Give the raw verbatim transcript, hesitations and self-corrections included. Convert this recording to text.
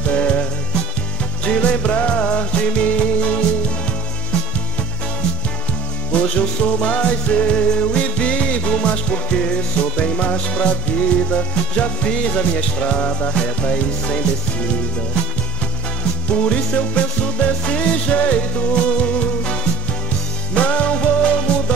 Até de lembrar de mim. Hoje eu sou mais eu e vivo mais porque sou bem mais pra vida. Já fiz a minha estrada reta e sem descida. Por isso eu penso desse jeito. Não vou mudar.